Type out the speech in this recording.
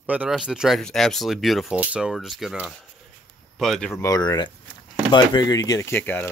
But the rest of the tractor's absolutely beautiful, so we're just going to put a different motor in it. But I figured you'd get a kick out of